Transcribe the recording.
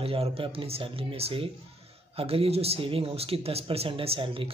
रुपये अपनी सैलरी में से, अगर ये जो सेविंग है उसकी 10% है सैलरी।